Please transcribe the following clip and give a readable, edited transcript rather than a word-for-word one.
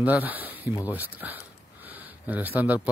Y modo extra. En el estándar.